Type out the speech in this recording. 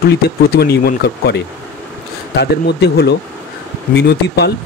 তুলিতে প্রতিমা নির্মাণ করে। তাদের মধ্যে হলো মিনতি পাল।